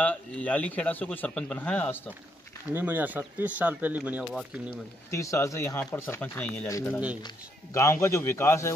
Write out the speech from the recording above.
ल्यालीखेड़ा से कोई सरपंच बना है आज तक? नहीं बनिया सर, 30 साल पहले बनिया, बाकी नहीं बनिया। 30 साल से यहाँ पर सरपंच नहीं है ल्यालीखेड़ा में। गांव का जो विकास है।